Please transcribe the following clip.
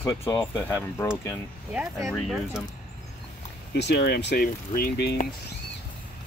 Clips off that haven't broken. Yes, and reuse them. This area I'm saving for green beans.